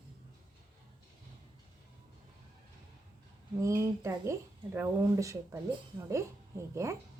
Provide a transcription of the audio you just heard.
ನೀಟಾಗಿ ರೌಂಡ್ ಶೇಪಲ್ಲಿ ನೋಡಿ ಹೀಗೆ.